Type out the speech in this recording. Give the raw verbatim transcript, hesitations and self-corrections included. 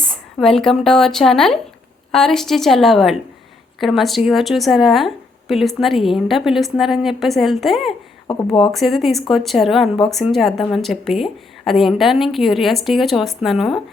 Welcome to our channel R S G Challa World. ఇక్కడ మా శ్రీవారు చూసారా పిలుస్తున్నారు, ఏంటా పిలుస్తున్నారని చెప్పేసి వెళ్తే ఒక బాక్స్ అయితే తీసుకొచ్చారు అన్బాక్సింగ్ చేద్దామని చెప్పి. అది ఏంటని నేను క్యూరియాసిటీగా చూస్తున్నాను.